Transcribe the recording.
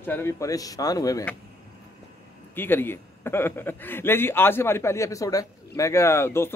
बेचारे भी परेशान हुए हुए हैं, की करिए। ले जी, आज हमारी पहली एपिसोड है। मैं क्या दोस्तों।